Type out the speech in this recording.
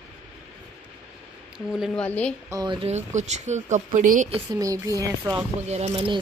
Woollen वाले, और कुछ कपड़े इसमें भी हैं, फ्रॉक वगैरह मैंने।